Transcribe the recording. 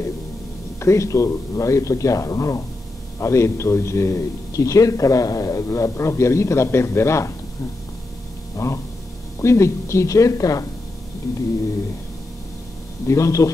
Cristo l'ha detto chiaro, no? Ha detto, dice, chi cerca la propria vita la perderà, no? Quindi chi cerca di non soffrire.